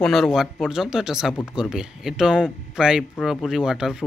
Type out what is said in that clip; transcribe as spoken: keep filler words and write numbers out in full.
পনেরো ওয়াট পর্যন্ত এটা সাপোর্ট করবে। এটাও প্রায় পুরোপুরি ওয়াটারপ্রুফ।